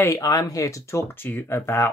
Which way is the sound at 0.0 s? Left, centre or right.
Left.